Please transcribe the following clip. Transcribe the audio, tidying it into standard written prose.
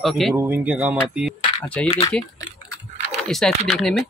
Okay. Grooving के काम आती है। अच्छा ये देखिए इस टाइप से देखने में।